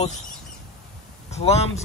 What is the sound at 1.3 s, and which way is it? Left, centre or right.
Speech, left.